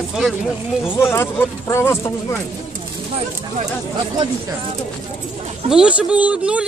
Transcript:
Вот про вас-то узнаем. Вы лучше бы улыбнулись.